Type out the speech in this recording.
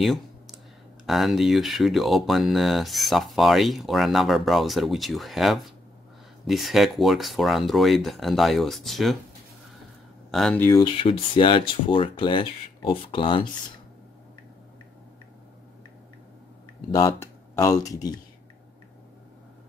And you should open Safari or another browser which you have. This hack works for Android and iOS too. And you should search for Clash of Clans .ltd.